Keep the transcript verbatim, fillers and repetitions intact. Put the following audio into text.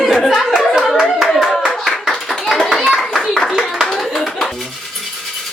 Sen kazandın ya. Ya niye yanlış ediyorsunuz?